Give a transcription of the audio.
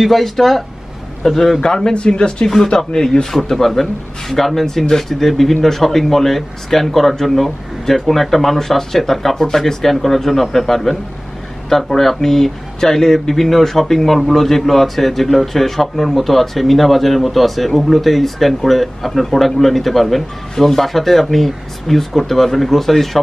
ডিভাইসটা গার্মেন্টস ইন্ডাস্ট্রিগুলোতে আপনি ইউজ করতে পারবেন। গার্মেন্টস ইন্ডাস্ট্রিতে বিভিন্ন শপিং মলে স্ক্যান করার জন্য, যে কোনো একটা মানুষ আসছে তার কাপড়টাকে স্ক্যান করার জন্য আপনি পারবেন। তারপরে আপনি চাইলে বিভিন্ন শপিং মলগুলো যেগুলো আছে, যেগুলো হচ্ছে স্বপ্নর মতো আছে, মিনা বাজারের মতো আছে, ওগুলোতে স্ক্যান করে আপনার প্রোডাক্টগুলো নিতে পারবেন এবং বাসাতে আপনি ইউজ করতে পারবেন। গ্রোসারি।